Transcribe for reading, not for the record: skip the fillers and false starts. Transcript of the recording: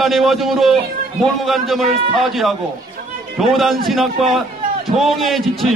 와중으로 몰고 간 점을 사죄하고 교단 신학과 총회 지침.